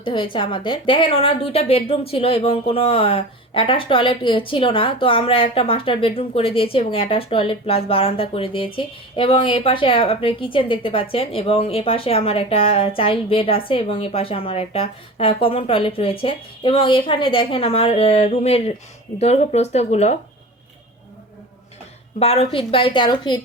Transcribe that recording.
হয়েছে আমাদের। দেখেন ওনার দুইটা বেডরুম ছিল এবং কোনো অ্যাটাচ টয়লেট ছিল না, তো আমরা একটা মাস্টার বেডরুম করে দিয়েছি এবং attach toilet plus বারান্দা করে দিয়েছি। এবং এ পাশে আপনি কিচেন দেখতে পাচ্ছেন এবং এ পাশে আমার একটা চাইল্ড বেড আছে এবং এ পাশে আমার একটা কমন টয়লেট রয়েছে। এবং এখানে দেখেন আমার রুমের দৈর্ঘ্য প্রস্থগুলো 12 feet by 13 fit.